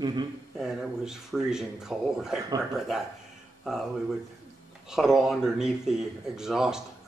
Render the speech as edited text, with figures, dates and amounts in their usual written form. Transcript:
And it was freezing cold. I remember that. We would huddle underneath the exhaust.